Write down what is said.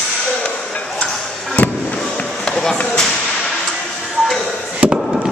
Over.